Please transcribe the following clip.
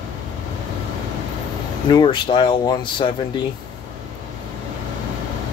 Newer style 170.